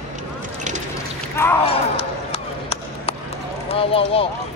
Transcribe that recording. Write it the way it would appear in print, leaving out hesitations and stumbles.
哇哇哇！